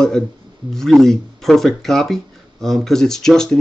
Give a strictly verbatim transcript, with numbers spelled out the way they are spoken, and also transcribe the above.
it a really perfect copy because um, it's just an